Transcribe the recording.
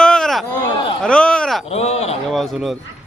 அரோகரா. அரோகரா. சொல்லுவார்.